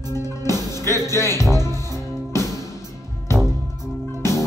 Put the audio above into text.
Skip James.